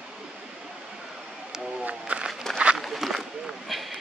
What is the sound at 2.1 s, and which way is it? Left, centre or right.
Walk, right.